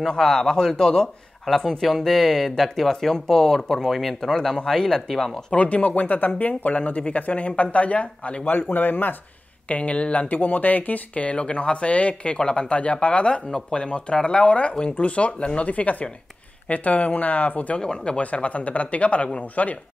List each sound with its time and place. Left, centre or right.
0.3 s a man's voice: left
1.5 s speech: centre
5.5 s speech: left
6.7 s speech: left
8.7 s speech: left
9.7 s speech: left
10.3 s speech: left
11.3 s speech: left
13.5 s a man's voice: left
13.8 s speech: left
15.7 s speech: left
17.7 s speech: left
18.2 s speech: left